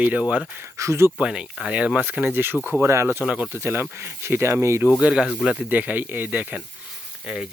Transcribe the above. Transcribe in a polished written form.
হওয়ার সুযোগ পায় নাই। আর এর মাঝখানে যে সুখবরে আলোচনা করতে চাইলাম সেটা আমি এই রোগের গাছগুলাতে দেখাই। এই দেখেন, এই।